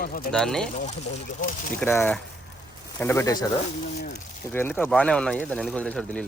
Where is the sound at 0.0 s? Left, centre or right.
Left.